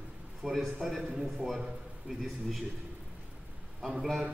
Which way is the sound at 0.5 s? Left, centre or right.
Centre.